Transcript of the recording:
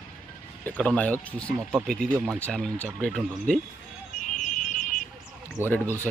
ఎక్కడ ఉన్నాయో చూసి మొత్తం ప్రతిదీ మన ఛానల్ నుంచి అప్డేట్ ఉంటుంది. ఓరెడ్ బుల్స్.